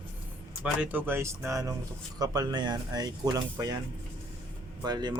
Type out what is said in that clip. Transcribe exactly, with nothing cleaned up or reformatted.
Bali ito guys na anong kapal na yan ay kulang pa yan. Bali.